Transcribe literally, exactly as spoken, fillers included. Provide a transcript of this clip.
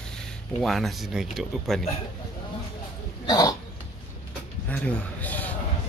Panas ini iki, Cuk, Tuban iki. Aduh.